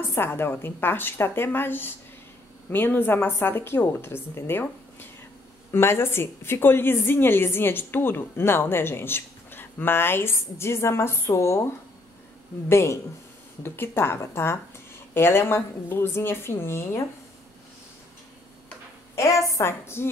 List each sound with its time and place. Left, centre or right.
0.1 s a woman's voice: left
12.6 s a woman's voice: left
19.1 s a woman's voice: left